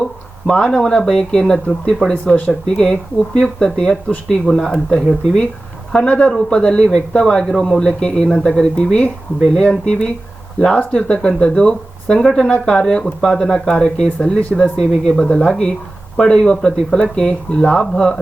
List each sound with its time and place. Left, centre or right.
0.5 s speech: centre
2.0 s speech: right
2.5 s speech: centre
5.9 s speech: left
12.4 s speech: left
12.6 s speech: centre